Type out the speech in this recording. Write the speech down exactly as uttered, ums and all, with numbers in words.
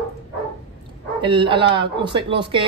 El, a la, los, los que